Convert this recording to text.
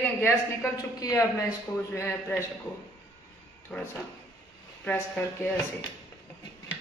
Gas निकल चुकी है। अब मैं इसको जो है प्रेशर को थोड़ा सा प्रेस करके ऐसे।